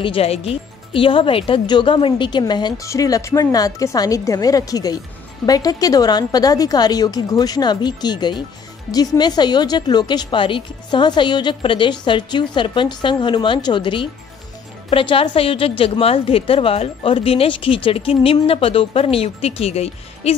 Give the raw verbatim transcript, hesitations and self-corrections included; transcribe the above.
जाएगी। यह बैठक जोगा मंडी के महंत श्री लक्ष्मण नाथ के सानिध्य में रखी गई। बैठक के दौरान पदाधिकारियों की घोषणा भी की गई, जिसमें संयोजक लोकेश पारीक, सह संयोजक प्रदेश सचिव सरपंच संघ हनुमान चौधरी, प्रचार संयोजक जगमाल धेतरवाल और दिनेश खीचड़ की निम्न पदों पर नियुक्ति की गई। इस।